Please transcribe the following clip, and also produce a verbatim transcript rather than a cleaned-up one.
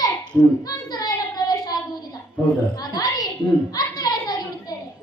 ಹ್ಮ್. ಕಂಸರಾಯರ ಪ್ರವೇಶ ಆಗುವುದಿಲ್ಲ. ಹೌದಾ? ಹಾಗಾಗಿ ಹ್ಮ್. ಅತ್ತ ಕಡೆ ಸಾಗಿ ಬಿಡುತ್ತೇನೆ.